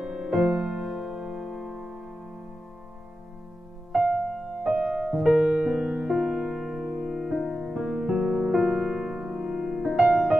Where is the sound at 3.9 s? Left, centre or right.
Centre.